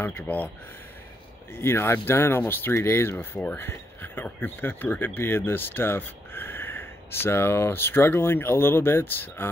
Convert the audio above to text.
Comfortable. You know, I've done almost 3 days before. I don't remember it being this tough. So, struggling a little bit.